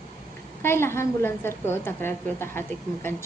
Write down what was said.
काय लहान मुलांसारखं तक्रार करत आहात एकमेकांची.